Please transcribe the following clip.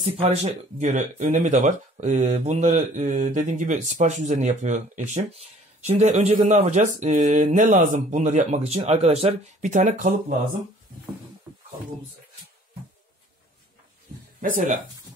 Siparişe göre önemi de var. Bunları dediğim gibi sipariş üzerine yapıyor eşim. Şimdi öncelikle ne yapacağız? Ne lazım bunları yapmak için? Arkadaşlar, bir tane kalıp lazım. Kalıbımız. Mesela.